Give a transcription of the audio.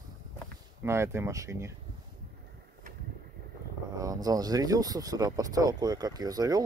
На этой машине. За ночь зарядился, сюда поставил, кое-как ее завел.